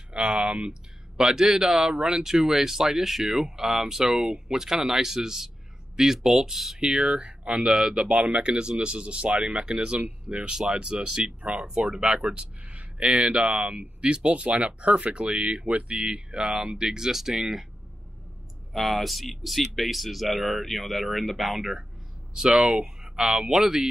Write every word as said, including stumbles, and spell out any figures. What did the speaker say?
Um, but I did uh, run into a slight issue. Um, so what's kinda nice is these bolts here on the, the bottom mechanism. This is the sliding mechanism. There slides the seat forward and backwards. And um, these bolts line up perfectly with the, um, the existing uh, seat, seat bases that are, you know, that are in the Bounder. So um, one of the